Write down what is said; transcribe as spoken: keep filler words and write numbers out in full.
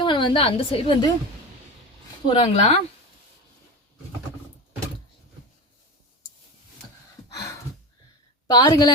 வந்து அந்த சைடு வந்து போறாங்களா பாருங்களேன்.